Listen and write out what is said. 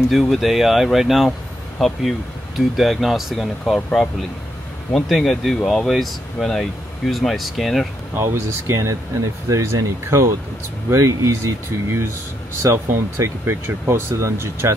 Do with AI right now, help you do diagnostic on the car properly. One thing I do always when I use my scanner, I always scan it, and if there is any code, it's very easy to use cell phone, take a picture, post it on Chat.